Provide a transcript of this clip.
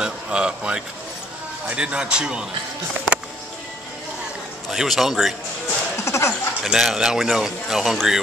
Mike? I did not chew on it. He was hungry. And now we know how hungry he